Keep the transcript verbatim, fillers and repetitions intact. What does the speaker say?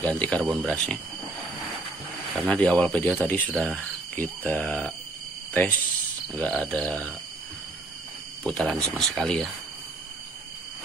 Ganti karbon brushnya karena di awal video tadi sudah kita tes, nggak ada putaran sama sekali ya.